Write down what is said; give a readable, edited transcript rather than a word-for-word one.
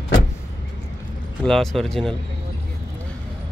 Glass original.